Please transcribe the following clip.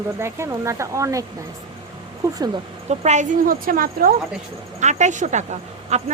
দেখেন ওড়নাটা অনেক নাইস, খুব সুন্দর। তো প্রাইজিং হচ্ছে মাত্র 2800 টাকা। 2800 টাকা। আপনার।